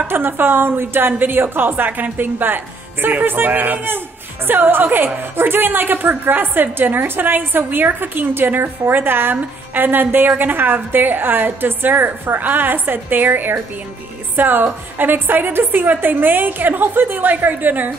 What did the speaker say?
On the phone, we've done video calls, that kind of thing, but it's our first time meeting them. So, okay, we're doing like a progressive dinner tonight. So we are cooking dinner for them, and then they are gonna have their dessert for us at their Airbnb. So I'm excited to see what they make, and hopefully they like our dinner.